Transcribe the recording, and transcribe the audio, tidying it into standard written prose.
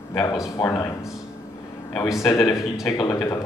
That was 4 nines. And we said that if you take a look at the